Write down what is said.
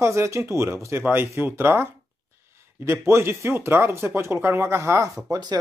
Fazer a tintura, você vai filtrar e depois de filtrado você pode colocar numa garrafa, pode ser.